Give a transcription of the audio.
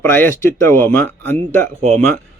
ಪ್ರಾಯಶ್ಚಿತ್ತ ಹೋಮ, ಅಂತ ಹೋಮ.